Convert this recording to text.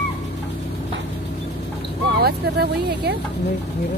वो आवाज कर रहा है वही है क्या? नहीं.